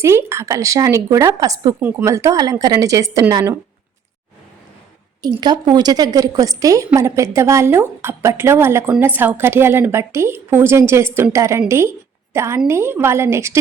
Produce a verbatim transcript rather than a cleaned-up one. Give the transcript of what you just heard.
ఆ కలశానికి కూడా పసుపు కుంకుమలతో అలంకరణ చేస్తున్నాను. ఇంకా పూజ దగ్గరికి వస్తే మన పెద్దవాళ్ళు అప్పట్లో వాళ్ళకున్న సౌకర్యాలను బట్టి పూజను చేస్తుంటారండి. దాన్ని వాళ్ళ నెక్స్ట్.